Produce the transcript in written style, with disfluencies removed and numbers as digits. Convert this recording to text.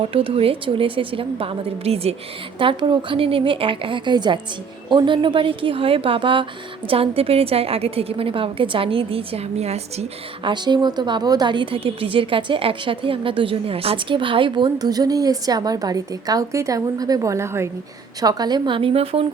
Auto ধরে চলে এসেছিলাম বা আমাদের ব্রিজে। তারপর ওখানে নেমে একা একাই যাচ্ছি। অন্যান্য বারে কি হয়, বাবা জানতে পেরে যায় আগে থেকে, মানে বাবাকে জানিয়ে দিই যে আমি আসছি, আর সেই মতো বাবাও দাঁড়িয়ে থাকে ব্রিজের কাছে, একসাথেই আমরা দুজনে আসি। আজকে ভাই বোন দুজনেই এসছে আমার বাড়িতে, কাউকেই তেমনভাবে বলা হয়নি। সকালে মামিমা ফোন।